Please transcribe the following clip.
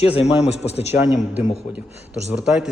Ще займаємось постачанням димоходів. Тож звертайтеся.